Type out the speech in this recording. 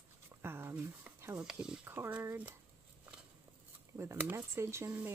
Hello Kitty card with a message in there.